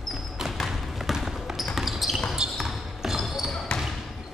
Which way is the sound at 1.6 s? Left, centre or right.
Centre.